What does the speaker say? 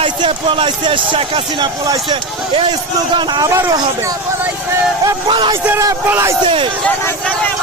পলাইছে পলাইছে, শেখ হাসিনা পলাইছে, এই স্লোগান আবারও হবে। পলাইছে রে পলাইছে।